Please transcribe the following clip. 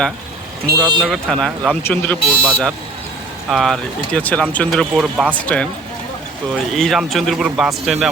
মুরাদনগর থানা, রামচন্দ্রপুর বাজার। আর এটি হচ্ছে রামচন্দ্রপুর বাস স্ট্যান্ড। তো এই রামচন্দ্রপুর বাস স্ট্যান্ডে।